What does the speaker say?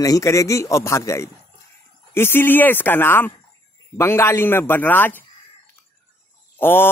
नहीं करेगी और भाग जाएगी। इसीलिए इसका नाम बंगाली में वनराज और।